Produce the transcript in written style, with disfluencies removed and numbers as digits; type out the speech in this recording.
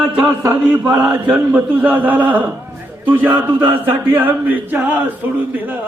साधी बाळा जन्म तुझा झाला, तुझ्या दुधासाठी आम्ही चहा सोडून दिला.